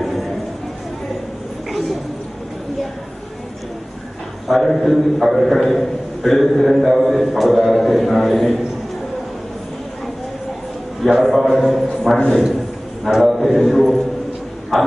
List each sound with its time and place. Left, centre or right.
0.0 s a sound: centre
4.5 s a man's voice: centre
11.1 s a man's voice: centre